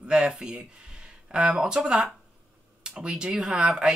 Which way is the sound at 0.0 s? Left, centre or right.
Centre.